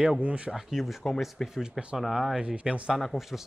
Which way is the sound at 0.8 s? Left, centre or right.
Centre.